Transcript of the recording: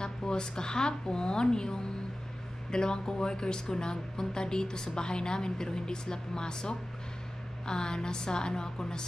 Tapos kahapon, yung dalawang co-workers ko nagpunta dito sa bahay namin pero hindi sila pumasok. Nasa ano ako, nasa